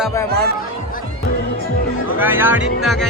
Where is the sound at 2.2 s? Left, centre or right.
Centre.